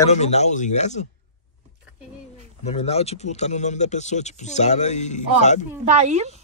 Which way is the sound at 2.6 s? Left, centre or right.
Centre.